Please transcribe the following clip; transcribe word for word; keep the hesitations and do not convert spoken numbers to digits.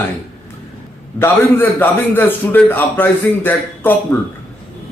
Dubbing the, dubbing the student uprising that toppled.